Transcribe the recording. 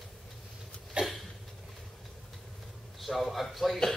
So I played.